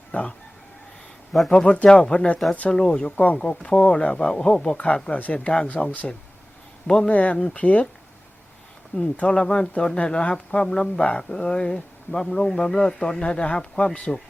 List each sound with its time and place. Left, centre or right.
0.1 s speech: left
1.5 s speech: centre
5.1 s speech: left
6.8 s speech: centre
7.1 s speech: left
9.1 s speech: left